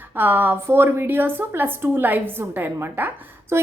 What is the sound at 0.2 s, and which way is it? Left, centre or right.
A woman's voice, right.